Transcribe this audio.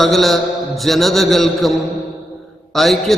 സകല ജനതകൾക്കും ഐക്യ.